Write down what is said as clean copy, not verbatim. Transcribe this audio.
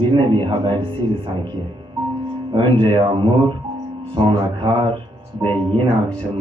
Bir nevi habercisiydi sanki. Önce yağmur, sonra kar ve yine akşamın.